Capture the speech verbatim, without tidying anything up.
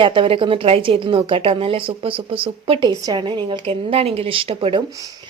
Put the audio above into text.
ചെയ്യാത്തവരൊക്കെ ഒന്ന് ട്രൈ ചെയ്ത് നോക്കാം കേട്ടോ. നല്ല super super super ടേസ്റ്റാണ്. നിങ്ങൾക്ക് എന്താണെങ്കിലും ഇഷ്ടപ്പെടും.